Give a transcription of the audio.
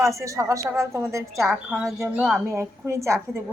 আজকে সকাল সকাল তোমাদের চা খাওয়ানোর জন্য আমি এক্ষুনি চা খেতে।